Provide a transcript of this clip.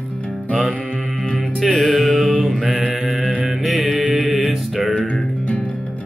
Until man is stirred.